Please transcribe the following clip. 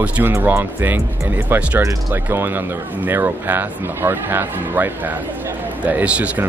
Was doing the wrong thing, and if I started like going on the narrow path and the hard path and the right path, that it's just going to